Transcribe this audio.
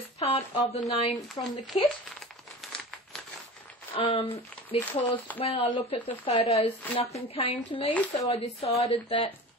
Part of the name from the kit, because when I looked at the photos, nothing came to me, so I decided that